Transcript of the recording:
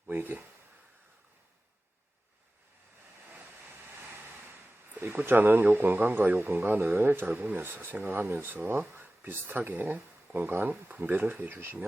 뭐 이게 입구자는 요 공간과 요 공간을 잘 보면서 생각하면서 비슷하게 공간 분배를 해주시면.